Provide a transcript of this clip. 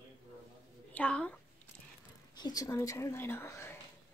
Yeah. Okay, so let me turn the light off.